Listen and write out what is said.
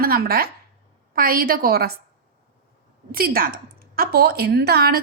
നമ്മുടെ പൈതഗോറസ് സിദ്ധാന്തം. അപ്പോൾ എന്താണ്